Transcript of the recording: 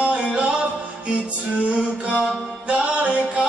My love いつか誰か。